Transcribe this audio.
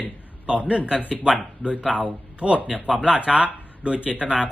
ต่อเนื่องกัน 10 วัน โดยกล่าวโทษเนี่ยความล่าช้าโดยเจตนา